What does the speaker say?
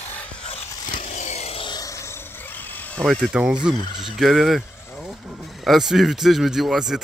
Ah ouais, t'étais en zoom, je galérais à suivre, tu sais, je me dis, ouais, c'est